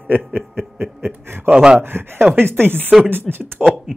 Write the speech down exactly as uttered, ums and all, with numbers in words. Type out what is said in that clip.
Olha lá, é uma extensão de, de tomate.